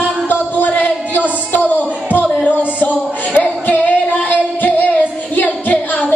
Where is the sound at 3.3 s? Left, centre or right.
Left.